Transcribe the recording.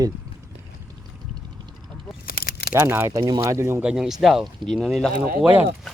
Yan, nakita nyo mga idol yung ganyang isda oh. Hindi na nila kinukuha yan.